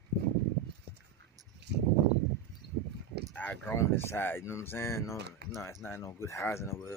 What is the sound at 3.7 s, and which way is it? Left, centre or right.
Speech, left.